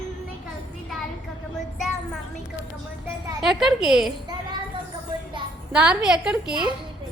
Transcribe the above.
కలిపి దానికి ఒక ముద్ద, మమ్మీకి ఒక ముద్ద. ఎక్కడికి? నాకు ఒక ముద్ద. దార్వి ఎక్కడికి?